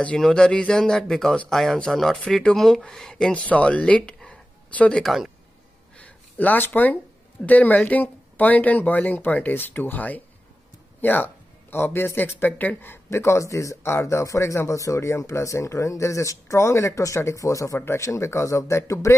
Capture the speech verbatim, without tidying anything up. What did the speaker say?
As you know the reason that because ions are not free to move in solid, so they can't. Last point, their melting point and boiling point is too high. Yeah, obviously expected, because these are the, for example, sodium plus and chlorine, there is a strong electrostatic force of attraction. Because of that, to break